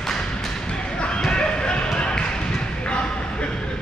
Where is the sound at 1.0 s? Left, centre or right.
Left.